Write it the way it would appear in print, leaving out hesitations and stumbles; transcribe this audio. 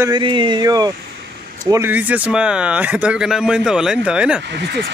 फेरि यो वर्ल्ड रिचेसमा तपाईँको नाम पनि त होला नि त, होइन?